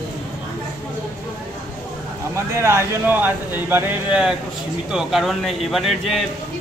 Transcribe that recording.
আমাদের আয়োজনও আজ এইবারের একটু সীমিত, কারণ এবারের যে